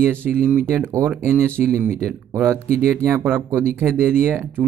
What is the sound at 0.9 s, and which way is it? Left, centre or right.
Speech, right.